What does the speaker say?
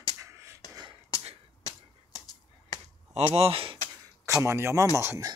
Aber kann man ja mal machen.